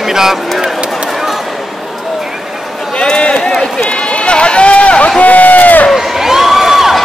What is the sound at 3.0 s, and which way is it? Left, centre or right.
Run, left.